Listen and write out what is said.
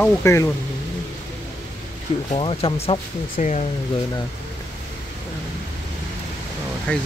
Ok luôn, chịu khó chăm sóc xe rồi là thay.